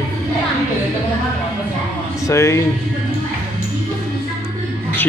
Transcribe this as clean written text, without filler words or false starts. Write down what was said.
6.